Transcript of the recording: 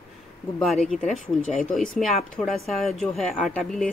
गुब्बारे की तरह फूल जाए। तो इसमें आप थोड़ा सा जो है आटा भी ले